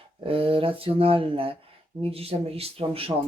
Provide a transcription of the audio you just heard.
Racjonalne, nie gdzieś tam jakieś stłamszone.